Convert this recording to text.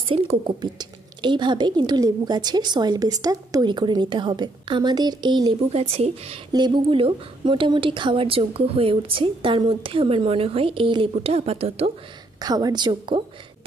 Cocopeat. এইভাবে কিন্তু লেবু গাছের সয়েল বেসটা তৈরি করে নিতে হবে। আমাদের এই লেবু গাছে লেবুগুলো মোটামুটি খাওয়ার যোগ্য হয়ে উঠছে, তার মধ্যে আমার মনে হয় এই লেবুটা আপাতত খাওয়ার যোগ্য।